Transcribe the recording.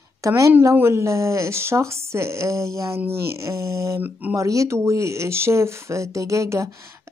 كمان لو الشخص يعني مريض وشاف دجاجة.